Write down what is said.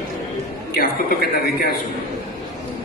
Και αυτό το καταδικάζουμε.